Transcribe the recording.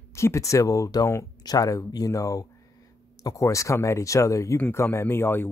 Keep it civil. Don't try to, you know, of course, come at each other. You can come at me all you